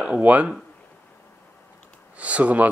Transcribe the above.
Sığınacaq.